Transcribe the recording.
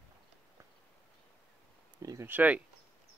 You can see.